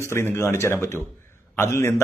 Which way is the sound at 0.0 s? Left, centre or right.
Left.